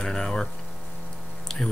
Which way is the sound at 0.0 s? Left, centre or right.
Centre.